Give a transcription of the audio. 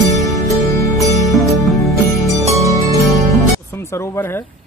कुसुम सरोवर है।